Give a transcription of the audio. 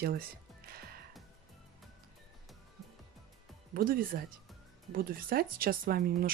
Делать. Буду вязать. Буду вязать. Сейчас с вами немножко.